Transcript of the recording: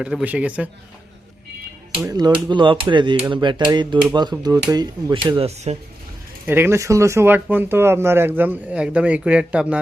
Battery বসে গেছে। আমি লোডগুলো অফ করে দিই, কারণ ব্যাটারি দুর্বল, খুব দ্রুতই বসে যাচ্ছে। এটা কিন্তু 1600 ওয়াট পর্যন্ত আপনার একদম একদম একুরেট আপনার।